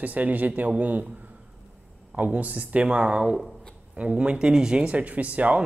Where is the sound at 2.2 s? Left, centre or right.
Right.